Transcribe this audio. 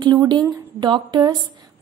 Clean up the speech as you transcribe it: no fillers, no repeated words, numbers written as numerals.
Including doctors,